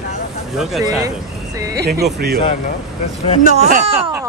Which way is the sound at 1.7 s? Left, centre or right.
Right.